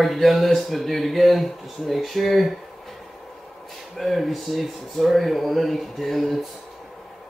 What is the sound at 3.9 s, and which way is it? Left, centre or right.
Speech, centre.